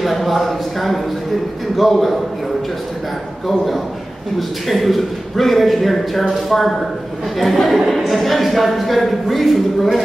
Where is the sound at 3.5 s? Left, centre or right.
Centre.